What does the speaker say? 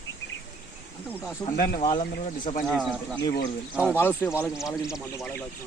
అంటే ఒక అసలు అందరిని వాళ్ళందరూ కూడా డిసప్పాయింట్ చేసినట్టు మీ బోర్వెల్. వాళ్ళు వస్తే వాళ్ళకి ఇంత మంది వాళ్ళకి వచ్చిన.